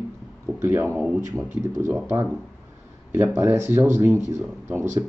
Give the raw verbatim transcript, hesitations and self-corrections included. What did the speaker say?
Vou criar uma última aqui, depois eu apago. Ele aparece já os links, ó. Então você